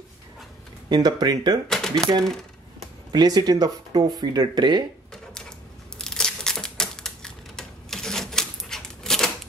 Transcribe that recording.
In the printer, we can place it in the top feeder tray.